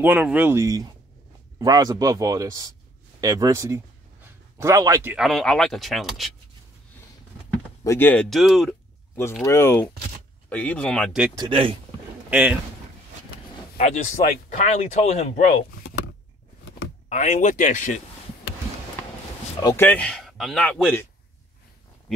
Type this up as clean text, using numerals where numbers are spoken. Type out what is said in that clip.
Going to really rise above all this adversity, because I like it. I like a challenge. But yeah, dude was real. Like, he was on my dick today. And I just like kindly told him, bro, I ain't with that shit. Okay? I'm not with it.